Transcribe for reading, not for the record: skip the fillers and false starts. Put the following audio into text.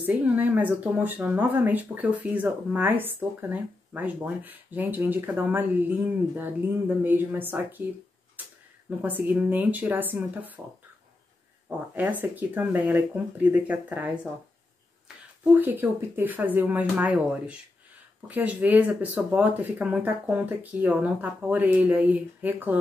Né? Mas eu tô mostrando novamente porque eu fiz mais touca, né? Mais boina. Gente, vendi cada uma linda, linda mesmo, mas só que não consegui nem tirar, assim, muita foto. Ó, essa aqui também, ela é comprida aqui atrás, ó. Por que que eu optei fazer umas maiores? Porque às vezes a pessoa bota e fica muita conta aqui, ó, não tapa a orelha e reclama.